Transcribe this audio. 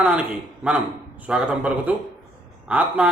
మనం స్వాగతం పలుకుతూ ఆత్మ.